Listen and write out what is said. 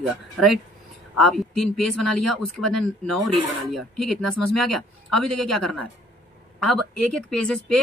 Right. आप 3 page बना लिया, उसके बाद 9 रील बना लिया, ठीक है, इतना समझ में आ गया। अभी देखिए क्या करना है, अब एक एक पेजेस पे।